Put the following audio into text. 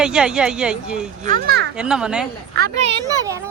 ஐயா ஐயா ஐயா ஐயா ஐயா, என்ன மனே? அப்புறம் என்ன?